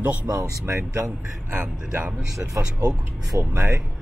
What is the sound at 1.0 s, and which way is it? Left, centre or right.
Speech, right.